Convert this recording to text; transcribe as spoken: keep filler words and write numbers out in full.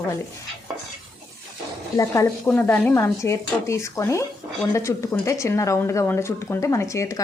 ఇలా కలుపుకున్న దాన్ని మనం చేతితో తీసుకొని ఉండ చుట్టుకుంటే, చిన్న రౌండ్గా ఉండ చుట్టుకుంటే మన చేతికి.